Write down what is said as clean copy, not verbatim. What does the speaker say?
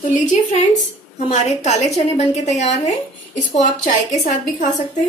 तो लीजिए फ्रेंड्स, हमारे काले चने बनके तैयार है। इसको आप चाय के साथ भी खा सकते हैं।